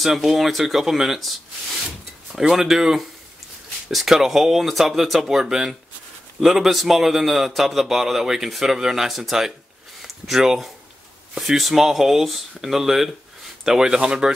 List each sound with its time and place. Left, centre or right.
0.0 s a man's voice: centre
2.5 s a man's voice: centre